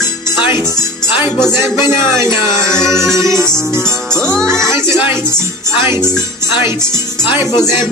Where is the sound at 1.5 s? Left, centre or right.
Right.